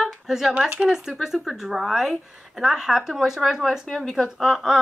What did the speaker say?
Because y'all, my skin is super, super dry, and I have to moisturize my skin because